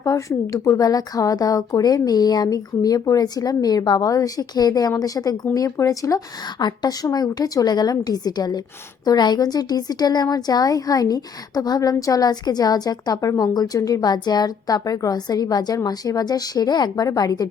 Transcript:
তারপর দুপুরবেলা খাওয়া দাওয়া করে মেয়ে আমি ঘুমিয়ে পড়েছিলাম। মেয়ের বাবাও এসে খেয়ে দিয়ে আমাদের সাথে ঘুমিয়ে পড়েছিল। 8টার সময় উঠে চলে গেলাম ডিজিটালে। তো রায়গঞ্জের ডিজিটালে আমার যাওয়াই হয়নি, তো ভাবলাম চলো আজকে যাওয়া যাক। তারপর মঙ্গলচণ্ডীর বাজার, তারপর গ্রসারি বাজার, মাসের বাজার সেরে একবারে বাড়িতে।